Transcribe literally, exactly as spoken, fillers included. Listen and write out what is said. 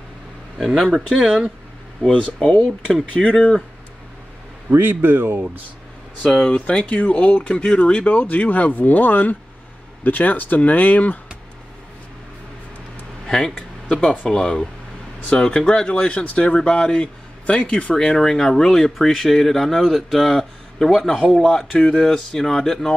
And number ten was Old Computer Rebuilds. So thank you, Old Computer Rebuilds. You have won the chance to name Hank the Buffalo. So congratulations to everybody. Thank you for entering. I really appreciate it. I know that uh, there wasn't a whole lot to this. You know, I didn't